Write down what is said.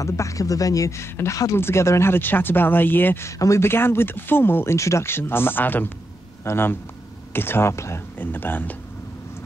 At the back of the venue and huddled together and had a chat about their year, and we began with formal introductions. I'm Adam, and I'm guitar player in the band.